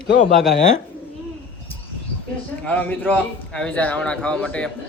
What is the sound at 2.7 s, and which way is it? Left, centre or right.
A man's voice, centre.